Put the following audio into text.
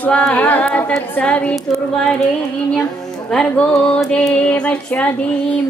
स्वाहा तत्सवितुर्वरेण्यं भर्गो देवस्य धीमहि।